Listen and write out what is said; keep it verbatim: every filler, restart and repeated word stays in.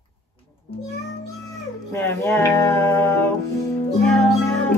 Meow meow. Meow meow.